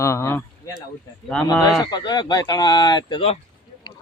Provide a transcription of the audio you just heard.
હા હા. આમાં જોઈ શકો છો ભાઈ, તણા તે જો.